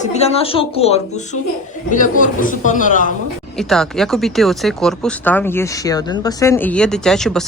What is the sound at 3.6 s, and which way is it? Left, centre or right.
Speech, centre.